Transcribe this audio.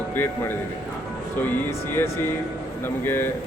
Create ಮಾಡಿದ್ದೀವಿ. So ಈ CAC ನಮಗೆ.